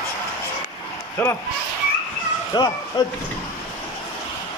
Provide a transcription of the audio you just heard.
चलो चलो।